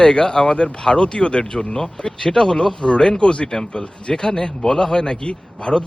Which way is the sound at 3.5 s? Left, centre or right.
Centre.